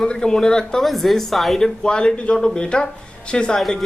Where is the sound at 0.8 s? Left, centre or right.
Centre.